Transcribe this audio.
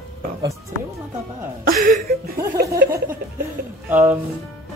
Oh, today was not that bad.